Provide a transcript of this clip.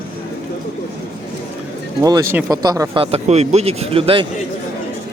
Вуличні фотографи атакують будь-яких людей.